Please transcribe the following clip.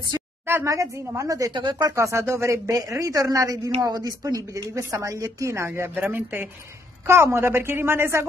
Dal magazzino mi hanno detto che qualcosa dovrebbe ritornare di nuovo disponibile di questa magliettina che è veramente comoda perché rimane.